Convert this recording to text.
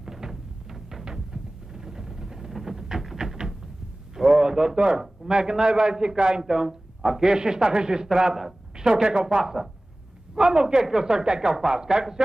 Ô, doutor, como é que nós vai ficar então? A queixa está registrada. O que o senhor quer que eu faça? Como o que o senhor quer que eu faça? Quero que o senhor